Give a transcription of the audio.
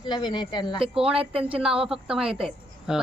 बी नाही त्यांना. ते कोण आहेत त्यांची नावं फक्त माहीत आहेत.